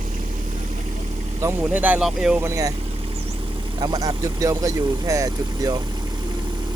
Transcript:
ต้องหมุนให้ได้รอบเอวมันไง ถ้ามันอัดจุดเดียวมันก็อยู่แค่จุดเดียว